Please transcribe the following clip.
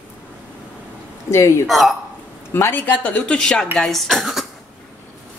There you go. Mari got a little shot, guys.